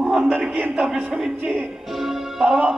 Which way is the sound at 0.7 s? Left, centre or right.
Centre.